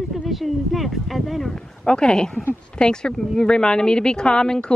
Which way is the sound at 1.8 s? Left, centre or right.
Left.